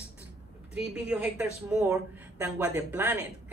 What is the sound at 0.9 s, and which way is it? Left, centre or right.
A woman's voice, centre.